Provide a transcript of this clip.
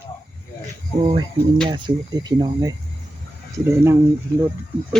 โอ้ย มียาสูบเด้พี่น้องเอ้ย สิได้นั่งรถ